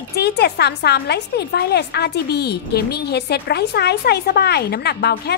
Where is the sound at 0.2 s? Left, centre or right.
Left.